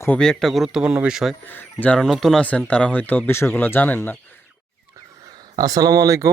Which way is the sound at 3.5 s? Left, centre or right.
Left.